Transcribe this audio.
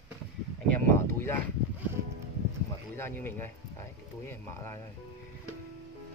Anh em mở túi ra, mở túi ra như mình đây. Đấy, cái túi này mở ra đây.